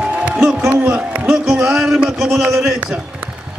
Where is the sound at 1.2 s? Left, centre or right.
Centre.